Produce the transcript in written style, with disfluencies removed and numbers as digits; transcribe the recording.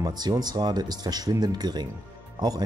Deformationsrate ist verschwindend gering. Auch ein